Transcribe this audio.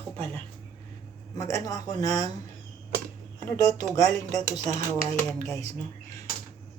Ako pala. Mag-ano ako ng, ano daw to, galing daw to sa Hawaiian, guys, no?